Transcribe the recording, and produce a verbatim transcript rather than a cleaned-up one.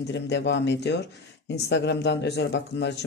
İndirim devam ediyor. Instagram'dan özel bakımlar için.